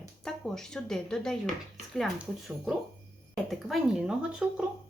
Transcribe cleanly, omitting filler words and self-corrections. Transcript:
Також сюди додаю склянку цукру, пакетик ванільного цукру.